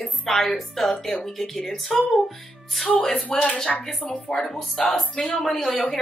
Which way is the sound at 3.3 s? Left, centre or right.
Left.